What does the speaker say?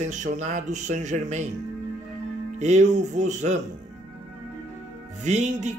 Ascensionado Saint Germain, eu vos amo. Vinde.